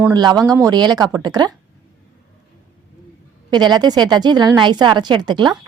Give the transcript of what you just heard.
3 லவங்கம், ஒரு ஏலக்காய் போட்டுக்கிறேன். இது எல்லாத்தையும் சேர்த்தாச்சு. இதெல்லாம் நைஸாக அரைச்சி எடுத்துக்கலாம்.